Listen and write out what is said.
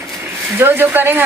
जो जो करेंगे।